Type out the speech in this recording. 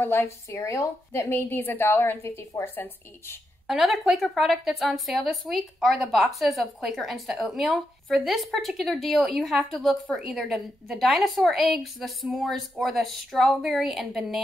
Life cereal that made these $1.54 each. Another Quaker product that's on sale this week are the boxes of Quaker Instant Oatmeal. For this particular deal, you have to look for either the dinosaur eggs, the s'mores, or the strawberry and banana.